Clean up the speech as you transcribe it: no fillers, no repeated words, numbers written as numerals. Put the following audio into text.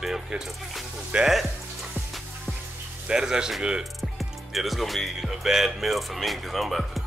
Damn kitchen. That is actually good. Yeah, this is gonna be a bad meal for me because I'm about to.